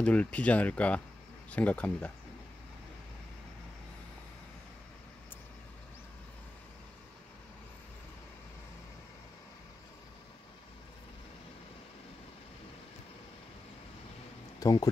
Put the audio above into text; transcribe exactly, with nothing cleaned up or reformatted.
들 피지 않을까 생각합니다. 덩쿨.